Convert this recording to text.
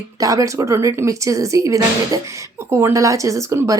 Tablets కూడా రెండింటిని mix చేసేసి ఈ విధంగా అయితే ఒక ఉండలా చేసేసుకుని.